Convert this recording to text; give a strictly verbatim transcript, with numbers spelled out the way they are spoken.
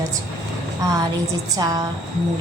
আর এই যে চা, মুড়ি।